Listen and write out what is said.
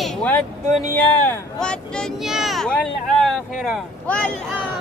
والدنيا. والدنيا. والآخرة. والآخرة.